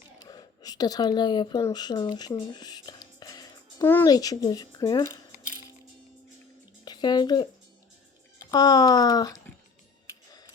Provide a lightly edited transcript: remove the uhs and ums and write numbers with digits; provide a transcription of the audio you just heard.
Şu detaylar yapılmış. Bunun da içi gözükmüyor. Tekerli. Aa.